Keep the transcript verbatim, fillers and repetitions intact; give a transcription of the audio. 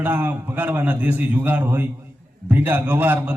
ભગાડવાના દેશી જુગાડ હોય, ભીંડા ગવાર.